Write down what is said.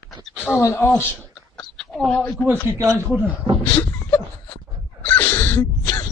Oh, mein Arsch. Oh, guck mal, es geht gar nicht runter.